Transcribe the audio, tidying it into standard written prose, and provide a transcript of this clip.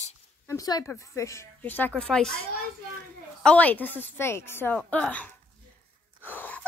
I'm sorry, Pufferfish. Your sacrifice. Oh wait, this is fake, so ugh.